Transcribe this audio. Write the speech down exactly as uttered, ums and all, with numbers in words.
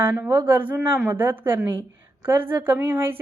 व गरजूंना मदत करणे. कर्ज कमी व्हायचे.